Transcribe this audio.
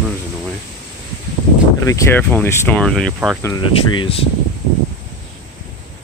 In the way. Gotta be careful in these storms when you're parked under the trees.